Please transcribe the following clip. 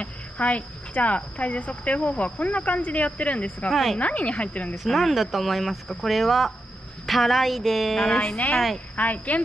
はい、じゃあ体重測定方法はこんな感じでやってるんですが、これ何に入ってるんですかね。何だと思いますか？これはたらいです。たらいね。はい。はい。原